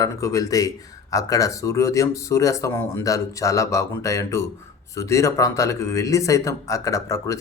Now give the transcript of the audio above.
వెళ్తే అక్కడ సూర్యోదయం, సూర్యాస్తమయం అందాలు చాలా బాగుంటాయంటూ సుదూర ప్రాంతాలకు వెళ్ళి సైతం అక్కడ ప్రకృతి.